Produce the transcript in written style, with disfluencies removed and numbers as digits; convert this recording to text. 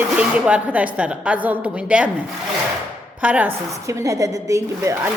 Dediğin gibi arkadaşlar az oldu mu değil mi? Parasız. Kimine de dediğin gibi Ali.